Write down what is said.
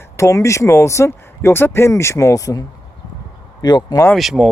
Tombiş mi olsun yoksa pembiş mi olsun? Yok, maviş mi olsun?